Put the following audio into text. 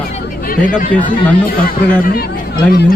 Take up చేసి నన్ను, collector గారిని, అలాగే.